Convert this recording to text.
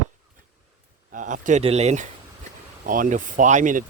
After the rain on the 5 minute.